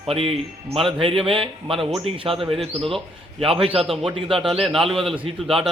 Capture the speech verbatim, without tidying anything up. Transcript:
మరి మన ధైర్యమే మన ఓటింగ్ శాతం ఏదైతే ఉన్నదో యాభై శాతం ఓటింగ్ దాటాలి, నాలుగు వందల సీట్లు దాటాలి.